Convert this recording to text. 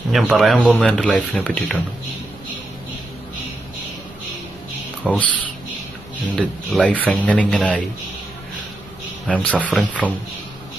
ഞാൻ പറയാൻ പോകുന്നത് എന്റെ ലൈഫിനെ പറ്റിയിട്ടാണ്. ഹൗസ് എന്റെ ലൈഫ് എങ്ങനെ ഇങ്ങനെ ആയി. I am suffering from.